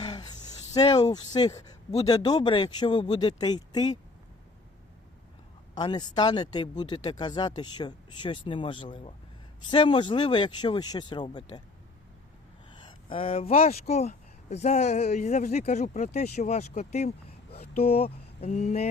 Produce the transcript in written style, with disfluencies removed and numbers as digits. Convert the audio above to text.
Все у всіх буде добре, якщо ви будете йти, а не станете і будете казати, що щось неможливо. Все можливо, якщо ви щось робите. Важко, я завжди кажу про те, що важко тим, хто не